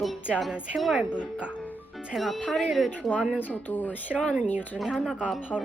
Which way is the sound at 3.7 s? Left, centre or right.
Left.